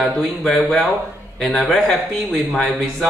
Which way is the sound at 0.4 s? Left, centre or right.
Centre.